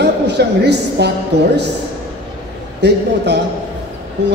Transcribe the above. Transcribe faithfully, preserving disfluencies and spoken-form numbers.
Po siyang risk factors, take note ha, kung